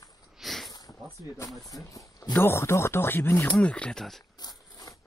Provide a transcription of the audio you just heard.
Warst du hier damals, ne? Doch, doch, doch, hier bin ich rumgeklettert.